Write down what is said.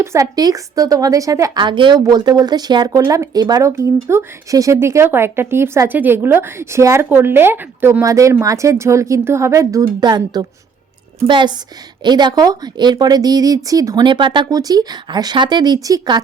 Tips আর tricks তো তোমাদের সাথে আগেও বলতে বলতে শেয়ার করলাম, এবারও কিন্তু শেষের দিকেও কয়েকটা টিপস আছে যেগুলো শেয়ার করলে তোমাদের মাছের ঝোল কিন্তু হবে দুর্দান্ত। ব্যাস, এই দেখো, এরপরে দিয়ে দিচ্ছি ধনে পাতা কুচি আর সাথে দিচ্ছি।